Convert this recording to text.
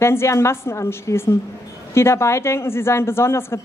Wenn sie an Massen anschließen, die dabei denken, sie seien besonders.